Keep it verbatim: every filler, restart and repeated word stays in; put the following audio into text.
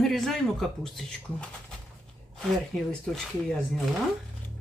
Нарізаємо капусточку. Верхні листочки я зняла.